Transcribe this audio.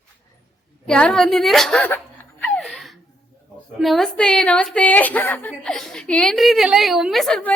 ಯಾರು ಬಂದಿದ್ದೀರಾ? ನಮಸ್ತೆ, ನಮಸ್ತೆ. ಏನ್ರಿ ಇದೆಲ್ಲ ಒಮ್ಮೆ ಸ್ವಲ್ಪ.